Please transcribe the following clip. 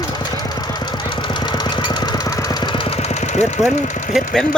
เฮ็ดเป็น เฮ็ดเป็น